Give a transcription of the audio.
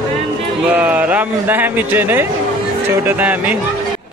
ल दामी ट्रेन है, छोटो दामी।